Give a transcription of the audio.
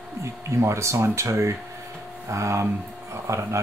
You might assign to, I don't know,